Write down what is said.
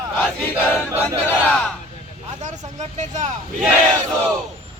खाजगीकरण बंद करा. आधार संघटनेचा.